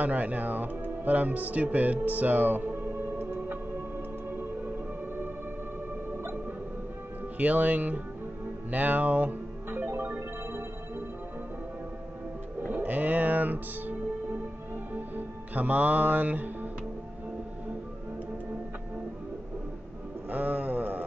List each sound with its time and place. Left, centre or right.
0.0 s speech: right
2.0 s music: right
6.1 s music: right
7.3 s speech: right
8.6 s music: right
12.5 s music: right
15.0 s music: right
20.2 s a sound: right